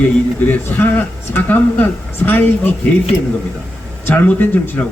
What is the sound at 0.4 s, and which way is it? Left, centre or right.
A man's voice, left.